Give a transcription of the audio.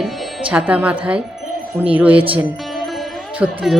ছাতা মাথায় উনি রয়েছেন, ছত্রি।